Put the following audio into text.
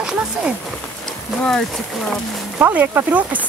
Masē. Vai cik labi. Paliek pat rokas.